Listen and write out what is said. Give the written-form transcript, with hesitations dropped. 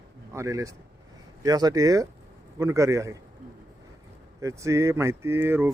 आलेले असते. यासाठी हे गुणकारी आहे. त्याची माहिती रोग.